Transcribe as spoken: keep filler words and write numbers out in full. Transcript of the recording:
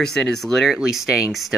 Person is literally staying still.